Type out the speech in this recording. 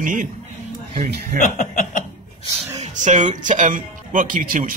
Knew? Who knew? So, won't keep you too much.